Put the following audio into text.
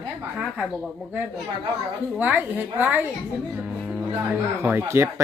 ຫາໄຂ່ບໍ່ແກງກໍຊື້ໄວ້ ເຮັດໄວ້. ຄ່ອຍເກັບໄ